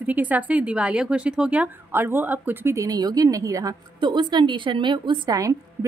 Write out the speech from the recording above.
के हिसाब से दिवालिया घोषित हो गया और वो अब कुछ भी देने योग्य नहीं रहा। तो उस कंडीशन में उस टाइम।